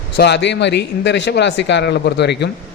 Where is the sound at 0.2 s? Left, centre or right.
Left.